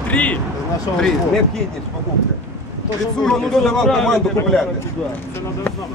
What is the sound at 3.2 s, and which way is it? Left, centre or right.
Speech, centre.